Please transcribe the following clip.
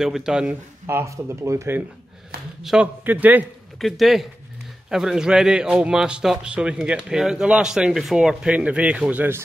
They'll be done after the blue paint. So, good day, good day. Everything's ready, all masked up so we can get painted. The last thing before painting the vehicles is